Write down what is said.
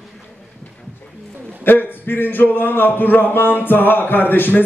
Evet, birinci olan Abdurrahman Taha kardeşimiz.